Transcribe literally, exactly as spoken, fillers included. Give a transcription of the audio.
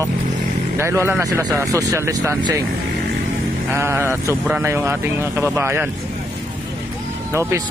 Dahil wala na sila sa social distancing. At sobra na yung ating mga kababayan. No face.